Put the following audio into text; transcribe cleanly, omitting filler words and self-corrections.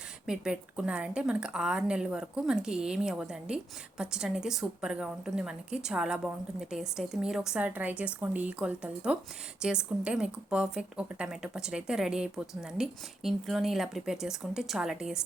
మీరు పెట్టుకున్నారంటే మనకు 6 నెలల వరకు మనకి ఏమీ అవ్వదండి. పచ్చడి అనేది సూపర్గా ఉంటుంది, మనకి చాలా బాగుంటుంది టేస్ట్ అయితే. మీరు ఒకసారి ట్రై చేసుకోండి. ఈ కొలతలతో చేసుకుంటే మీకు పర్ఫెక్ట్ ఒక టమాటో పచ్చడి అయితే రెడీ అయిపోతుందండి. ఇంట్లోనే ఇలా ప్రిపేర్ చేసుకుంటే చాలా టేస్ట్.